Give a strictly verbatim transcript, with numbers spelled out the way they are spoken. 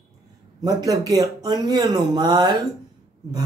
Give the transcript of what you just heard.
મતલબ કે અન્યનો માલ.